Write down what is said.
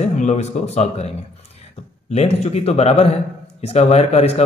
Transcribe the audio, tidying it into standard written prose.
हम लोग इसको सॉल्व करेंगे। तो लेंथ चूंकि तो बराबर है इसका वायर का और इसका।